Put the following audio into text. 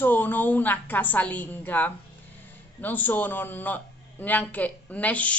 Sono una casalinga, non sono neanche né.